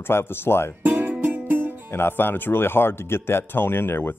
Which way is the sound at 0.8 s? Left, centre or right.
Right.